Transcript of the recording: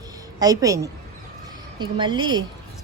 అయిపోయింది. ఇక మళ్ళీ.